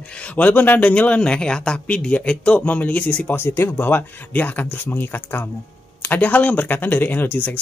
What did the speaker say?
Walaupun rada nyeleneh ya, tapi dia itu memiliki sisi positif bahwa dia akan terus mengikat kamu. Ada hal yang berkaitan dari energi.